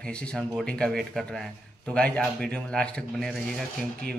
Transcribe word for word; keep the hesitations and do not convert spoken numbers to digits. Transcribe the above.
Faces onboarding का wait कर रहे हैं। तो गाइज आप वीडियो में लास्ट तक बने रहिएगा, क्योंकि।